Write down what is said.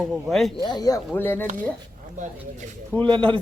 ભાઈ. યા, full energy. Full energy.